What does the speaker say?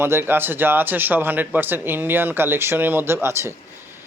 আমাদের কাছে যা আছে সব 100% ইন্ডিয়ান কালেকশনের মধ্যে আছে।